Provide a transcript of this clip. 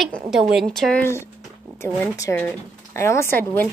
The winter, I almost said winter.